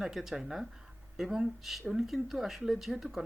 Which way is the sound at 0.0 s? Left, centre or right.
Centre.